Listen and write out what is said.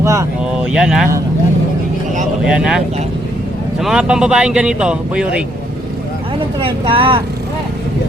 Oh, yan ha. Oh, yan ha. Sa mga pambabaeng ganito, Boy Orig. Ano 30?